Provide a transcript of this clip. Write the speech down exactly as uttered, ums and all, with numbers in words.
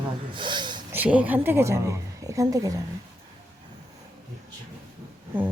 সে এখান থেকে যাবে, এখান থেকে যাবে। হুম।